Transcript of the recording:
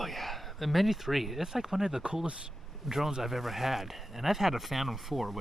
Oh yeah, the Mini 3, it's like one of the coolest drones I've ever had. And I've had a Phantom 4,